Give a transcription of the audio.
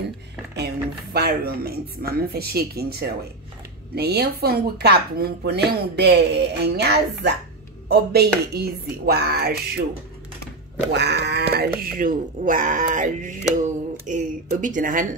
Environment. Ma memfa shake nkyerɛ wo. Na yɛmfa ngu cup mu mpo na ehu dɛ ɛnyɛ adza ɔbɛyɛ easy. Wahwɛ o, wahwɛ o, wahwɛ o. Obi gyina ha.